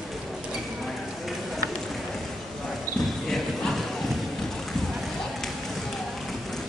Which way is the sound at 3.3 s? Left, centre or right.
Centre.